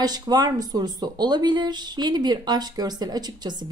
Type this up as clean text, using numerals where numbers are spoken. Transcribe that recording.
Aşk var mı sorusu olabilir. Yeni bir aşk görseli açıkçası.